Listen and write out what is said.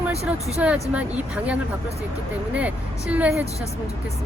힘을 실어 주셔야지만 이 방향을 바꿀 수 있기 때문에 신뢰해 주셨으면 좋겠습니다.